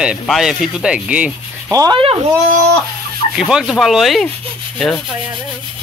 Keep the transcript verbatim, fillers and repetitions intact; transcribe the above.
É, pai é filho, tudo é gay. Olha! O que foi que tu falou aí? Não falei nada não.